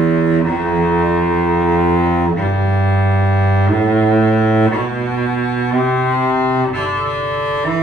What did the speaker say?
(no speech)